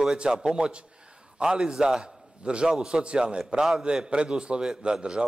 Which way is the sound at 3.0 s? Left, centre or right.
Right.